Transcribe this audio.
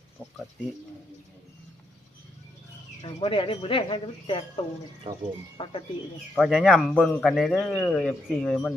ปกติ บ่ได้ได้ บ่ได้ให้มันแตกตูนี่ ครับผม ปกตินี่ พยายามเบิ่งกันเด้อ เอฟซีเอ้ย มัน